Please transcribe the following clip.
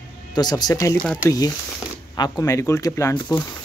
तो सबसे पहली बात तो ये, आपको मैरीगोल्ड के प्लांट को